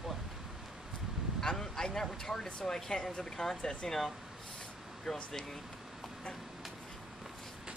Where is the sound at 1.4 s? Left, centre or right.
Centre.